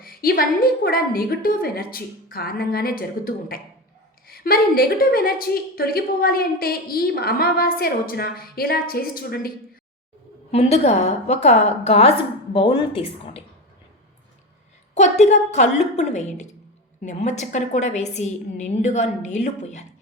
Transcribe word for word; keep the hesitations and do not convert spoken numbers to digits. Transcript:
ఇవన్నీ కూడా negative energy కారణంగానే జరుగుతూ ఉంటాయి. మరి నెగిటివ్ ఎనర్జీ తొలగిపోవాలి అంటే ఈ అమావాస్య రోజున ఇలా చేసి చూడండి. ముందుగా ఒక గాజు బౌల్ను తీసుకోండి. కొద్దిగా కల్లుప్పును వేయండి. నిమ్మ చెక్కను కూడా వేసి నిండుగా నీళ్లు పోయాలి.